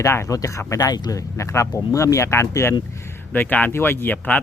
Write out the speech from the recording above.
ได้รถจะขับไม่ได้อีกเลยนะครับผมเมื่อมีอาการเตือนโดยการที่ว่าเหยียบคลัตช์